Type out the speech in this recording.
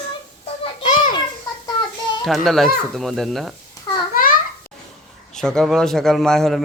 ঠান্ডা লাগছে তোমাদের না? সকালবেলা সকাল মা হলো।